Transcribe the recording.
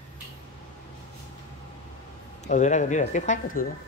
Ở dưới này gần như là tiếp khách các thứ.